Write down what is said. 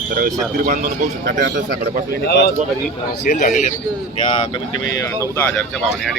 तर शेतकरी बांधवांनो, पाहू शकता, ते आता सकाळपासून यांनी पाच वगैरे सेल झालेले आहेत. या कमीत कमी 9-10 हजारच्या भावाने या.